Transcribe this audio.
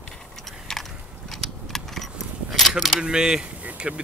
That could have been me. It could be.